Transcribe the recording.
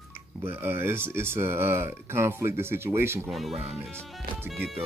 But it's a conflicted situation going around this to get the